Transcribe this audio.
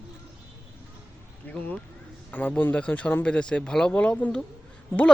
কি কমু? আমার বন্ধু এখন শরম পেতেছে। ভালো বলো বন্ধু, বলো।